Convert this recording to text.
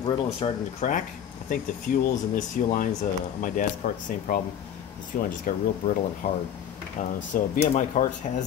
Brittle and starting to crack. I think the fuels in this fuel lines on my dad's cart, the same problem. This fuel line just got real brittle and hard. So BMIKarts has